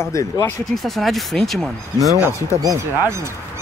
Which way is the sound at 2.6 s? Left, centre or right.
Right.